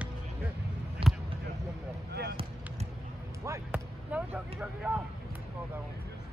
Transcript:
Here. No, go, go, go, go. Call that one.